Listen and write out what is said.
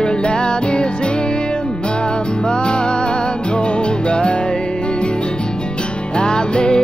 Caroline is in my mind, alright. I lay.